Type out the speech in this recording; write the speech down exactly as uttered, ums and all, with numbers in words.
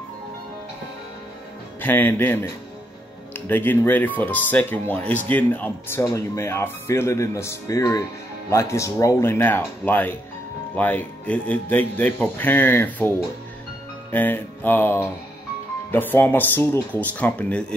Pandemic. They getting ready for the second one. It's getting, I'm telling you, man, I feel it in the spirit, like it's rolling out. Like, like it, it, they, they preparing for it. And uh, the pharmaceuticals company